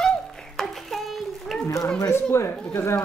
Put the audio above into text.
Okay. Now I'm going to split it because I only